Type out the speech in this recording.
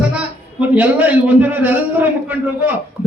ಮತ್ತು ಎಲ್ಲ ಇಲ್ಲಿ ಹೊಂದಿರೋ ಎಲ್ಲರ ಮುಖಂಡರಿಗೂ.